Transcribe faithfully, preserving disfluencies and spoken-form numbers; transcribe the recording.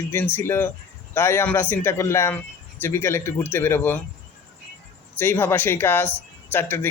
দিন ছিল, তাই আমরা চিন্তা করলাম যে বিকালে একটু ঘুরতে বেরোবো। যেই ভাবা সেই কাজ, চারটার দিকে।